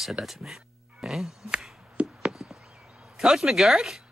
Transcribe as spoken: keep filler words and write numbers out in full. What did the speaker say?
Said that to me. Okay. Coach McGuirk?